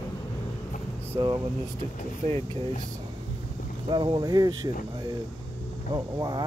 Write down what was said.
So I'm gonna just stick to the Fed case. I don't want to hear shit in my head. I don't know why.